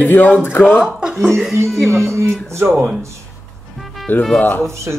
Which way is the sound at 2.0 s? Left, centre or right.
Right.